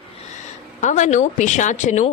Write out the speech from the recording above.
ಅವನು ಪಿಶಾಚನು.